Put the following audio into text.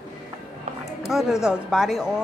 What are those body oil?